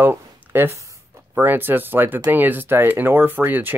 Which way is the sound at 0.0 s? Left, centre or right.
Right.